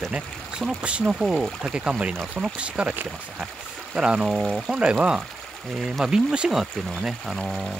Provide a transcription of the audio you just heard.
ね。その串の方、竹冠のその串から来てます。はい。だから、本来は、まあ、瓶蒸し川っていうのはね、